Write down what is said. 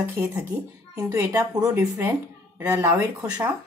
খেয়ে থাকি, কিন্তু এটা পুরো ডিফারেন্ট। এটা লাউয়ের খোসা।